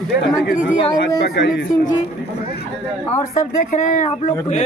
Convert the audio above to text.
मंत्री जी आए हुए हैं, सुमित सिंह जी, और सब देख रहे हैं आप लोग।